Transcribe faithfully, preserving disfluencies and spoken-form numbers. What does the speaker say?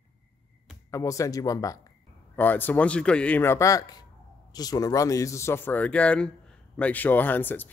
and we'll send you one back. All right, so once you've got your email back, just wanna run the user software again, make sure handset's